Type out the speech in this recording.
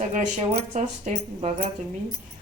सगळं शेवटचा स्टेप बघा तुम्ही.